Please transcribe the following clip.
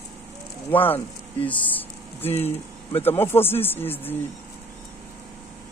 One is the metamorphosis is the